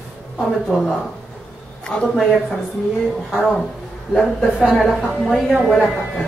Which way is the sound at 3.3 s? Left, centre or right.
Centre.